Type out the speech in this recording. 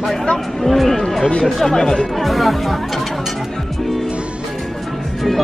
맛있어? 여기가 유명하지.